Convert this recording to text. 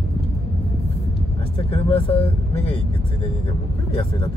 明日車屋さん巡り行くついでに、でも木曜日休みだった。